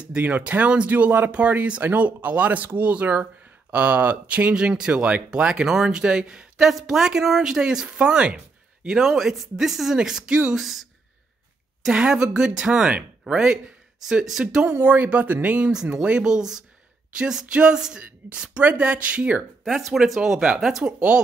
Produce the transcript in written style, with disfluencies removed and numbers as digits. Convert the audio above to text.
You know, towns do a lot of parties. I know a lot of schools are changing to like Black and Orange Day. That's Black and Orange Day is fine. You know, this is an excuse to have a good time, right? So don't worry about the names and the labels. Just spread that cheer. That's what it's all about. That's what all